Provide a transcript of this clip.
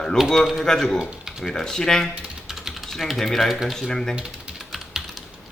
로그 해가지고 여기다 실행됨이라 할까요? 실행됨.